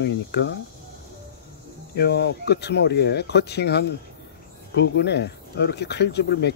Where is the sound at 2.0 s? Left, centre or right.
Left.